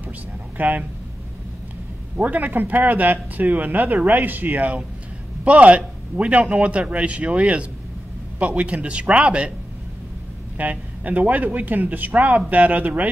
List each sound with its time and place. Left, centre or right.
0.6 s speech: right
2.1 s a man's voice: right
10.6 s speech: right